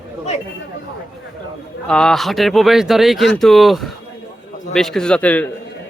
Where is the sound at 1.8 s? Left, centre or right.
Centre.